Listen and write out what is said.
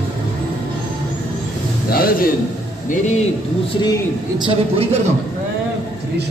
दादाजी, मेरी दूसरी इच्छा भी पूरी कर दो। मैं।